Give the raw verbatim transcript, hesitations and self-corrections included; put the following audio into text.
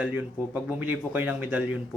Medallion po. Pag bumili po kayo ng medallion po,